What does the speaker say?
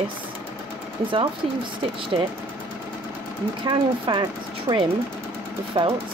This is after you've stitched it, you can in fact trim the felt.